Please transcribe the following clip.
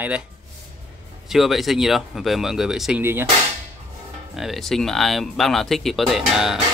Đây, chưa vệ sinh gì đâu, về mọi người vệ sinh đi nhé. Đấy, vệ sinh mà ai bác nào thích thì có thể là.